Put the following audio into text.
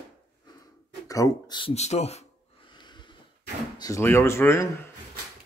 Coats and stuff. This is Leo's room.